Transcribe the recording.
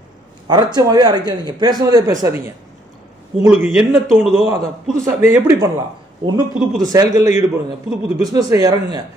அரைச்சமாகவே அரைக்காதீங்க, பேசுனதே பேசாதீங்க. உங்களுக்கு என்ன தோணுதோ அதை புதுசாக எப்படி பண்ணலாம். ஒன்று புது புது செயல்களில் ஈடுபடுங்க, புது புது பிஸ்னஸில் இறங்குங்க.